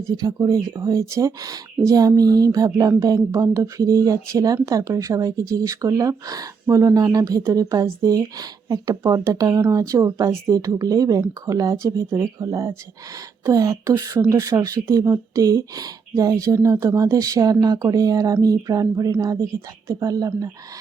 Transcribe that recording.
ঠাকুর হয়েছে যে আমি ভাবলাম ব্যাংক বন্ধ, ফিরেই যাচ্ছিলাম। তারপরে সবাইকে জিজ্ঞেস করলাম, বললো না না, ভেতরে পাশ দিয়ে একটা পর্দা টাঙানো আছে, ওর পাশ দিয়ে ঢুকলেই ব্যাংক খোলা আছে, ভেতরে খোলা আছে। তো এত সুন্দর সরস্বতী মূর্তি, যাই জন্য তোমাদের শেয়ার না করে আর আমি প্রাণ ভরে না দেখে থাকতে পারলাম না।